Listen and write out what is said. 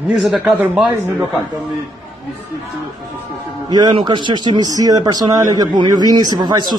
24 maj në lokal. Jo, nuk është çështje miqësie dhe personale kjo punë. Ju vini si përfaqësues.